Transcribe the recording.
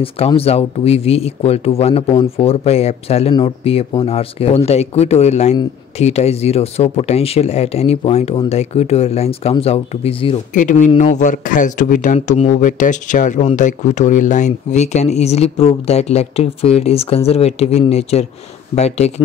Comes out to be V equal to 1 upon 4 pi epsilon naught P upon r square. On the equatorial line, theta is 0, so potential at any point on the equatorial lines comes out to be 0. It means no work has to be done to move a test charge on the equatorial line. We can easily prove that electric field is conservative in nature by taking